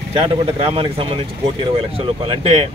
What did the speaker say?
చాటగుంట గ్రామానికి సంబంధించి 1,20,00,000 రూపాయలు. అంటే